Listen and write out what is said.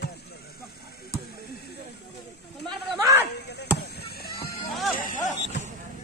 मार।